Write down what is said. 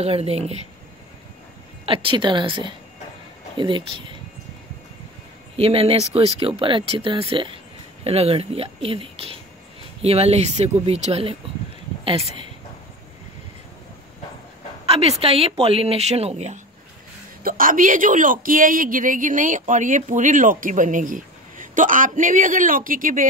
रगड़ देंगे अच्छी तरह से। ये देखिए, ये मैंने इसको इसके ऊपर अच्छी तरह से रगड़ दिया। ये देखिए, ये वाले हिस्से को, बीच वाले को ऐसे। अब इसका ये पॉलिनेशन हो गया। तो अब ये जो लौकी है ये गिरेगी नहीं और ये पूरी लौकी बनेगी। तो आपने भी अगर लौकी की बेल